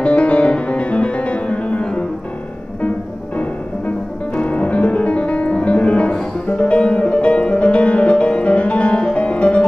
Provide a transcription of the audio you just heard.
(no speech)